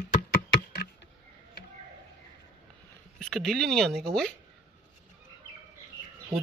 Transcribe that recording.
इसका दिल ही नहीं आने का। वो।